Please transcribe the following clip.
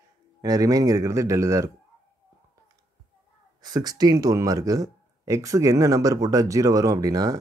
ஏன்னா ரிமைனிங் இருக்கிறது டெல்லு தான் இருக்கும். 16th 1 mark, எக்ஸுக்கு என்ன நம்பர் போட்டால் 0 வரும் அப்படின்னா